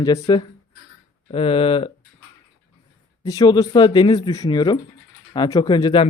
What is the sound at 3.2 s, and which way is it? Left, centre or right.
A man's voice, centre.